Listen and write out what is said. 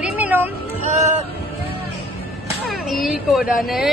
Minum. Iko da ne.